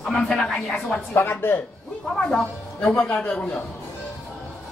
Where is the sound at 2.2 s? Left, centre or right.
Centre.